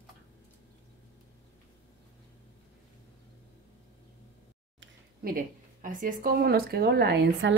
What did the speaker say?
Mire, así es como nos quedó la ensalada.